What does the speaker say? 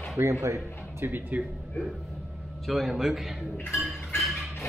We're gonna play 2v2. Julian and Luke.